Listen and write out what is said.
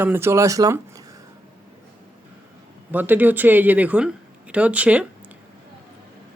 সামনে চলে আসলাম। ভর্তাটি হচ্ছে এই যে দেখুন, এটা হচ্ছে।